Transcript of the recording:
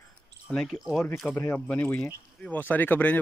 हालांकि और भी कब्रें अब बनी हुई हैं, बहुत सारी कब्रें।